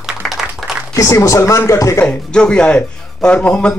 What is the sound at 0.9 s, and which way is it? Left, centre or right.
Speech, left.